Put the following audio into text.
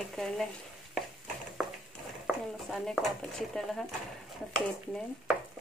कर लें। ये मसाले को आप अच्छी तरह फेंट लें।